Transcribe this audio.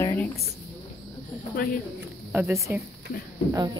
Larynx. Right here. Oh, this here? Okay.